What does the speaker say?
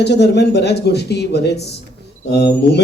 दरम्यान बऱ्याच गोष्टी, बरेच मुवमेंट.